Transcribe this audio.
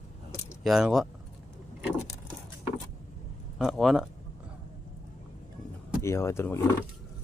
Yan ko. Ha, kuha na. Ihaw, idol, mag-ihaw.